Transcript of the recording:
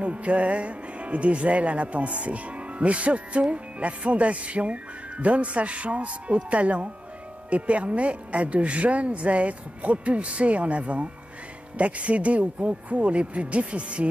Au cœur et des ailes à la pensée. Mais surtout, la Fondation donne sa chance au talent et permet à de jeunes êtres propulsés en avant d'accéder aux concours les plus difficiles.